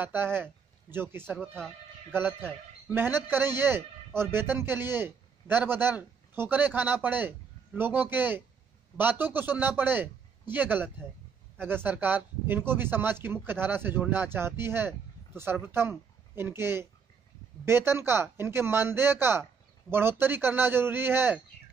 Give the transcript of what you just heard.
जाता है, जो कि सर्वथा गलत है। मेहनत करें ये और वेतन के लिए दर बदर ठोकरें खाना पड़े, लोगों के बातों को सुनना पड़े, ये गलत है। अगर सरकार इनको भी समाज की मुख्य धारा से जोड़ना चाहती है तो सर्वप्रथम इनके वेतन का, इनके मानदेय का बढ़ोतरी करना जरूरी है।